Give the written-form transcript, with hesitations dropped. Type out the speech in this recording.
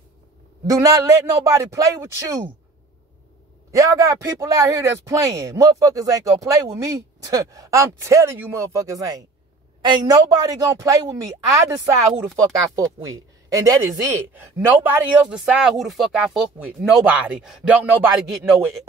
Do not let nobody play with you. Y'all got people out here that's playing. Motherfuckers ain't gonna play with me. I'm telling you, motherfuckers ain't. Ain't nobody gonna play with me. I decide who the fuck I fuck with. And that is it. Nobody else decide who the fuck I fuck with. Nobody. Don't nobody get no